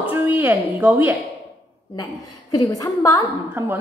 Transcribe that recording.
住院一个月. 네. 그리고 3번. 3번은.